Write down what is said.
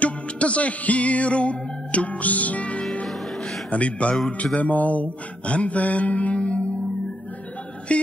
Tooked as a hero tooks. And he bowed to them all, and then.